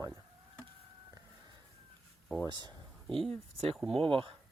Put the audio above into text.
Ось. І в цих умовах.